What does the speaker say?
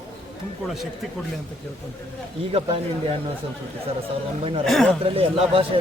ತುಂಬಿಕೊಳ್ಳೋ ಶಕ್ತಿ ಕೊಡಲಿ ಅಂತ ಕೇಳ್ಕೊತೀನಿ. ಈಗ ಪ್ಯಾನ್ ಇಂಡಿಯಾ ಅನ್ನೋ ಸಂಸ್ಕೃತಿ ಸರ್, 1960ರಲ್ಲಿ ಎಲ್ಲ ಭಾಷೆ.